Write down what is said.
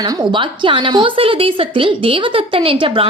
உபாக்கியானம். கோசல தேசத்தில் தேவதத்தன் என்ற